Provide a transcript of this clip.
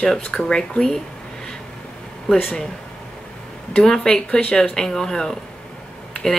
Push-ups correctly. Listen, doing fake push-ups ain't gonna help. It